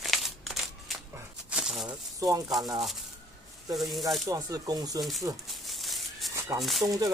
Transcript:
算杆了，这个应该算是公孙氏，敢动这个。